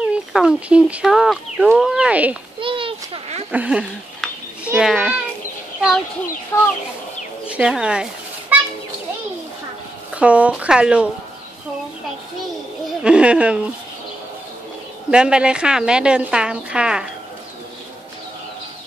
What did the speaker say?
มีกล่องชิงโชคด้วย นี่ไงคะ ใช่ เราชิงโชคกัน ใช่ แท็กซี่ค่ะ โค้กค่ะลูก โค้กแท็กซี่ เดินไปเลยค่ะ แม่เดินตามค่ะ